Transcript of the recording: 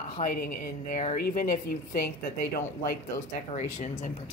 Hiding in there, even if you think that they don't like those decorations in particular.